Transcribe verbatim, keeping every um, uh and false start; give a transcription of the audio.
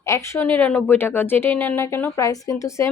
একশো নিরানব্বই টাকা। যেটাই নেন না কেন প্রাইস কিন্তু সেম।